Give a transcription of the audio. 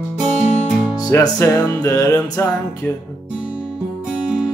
Så jag sänder en tanke.